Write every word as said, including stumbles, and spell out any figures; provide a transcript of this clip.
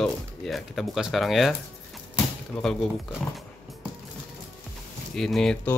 Ya, kita buka sekarang ya. Kita bakal gue buka. Ini tuh.